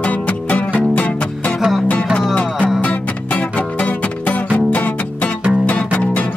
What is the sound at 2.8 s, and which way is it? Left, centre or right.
Music, left.